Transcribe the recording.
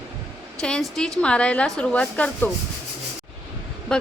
Chain stitch मारायला सुरुवात करतो.